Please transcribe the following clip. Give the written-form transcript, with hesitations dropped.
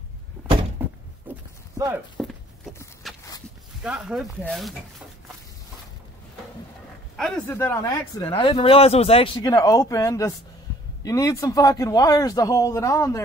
So, got hood pins. I just did that on accident. I didn't realize it was actually going to open. Just, you need some fucking wires to hold it on there.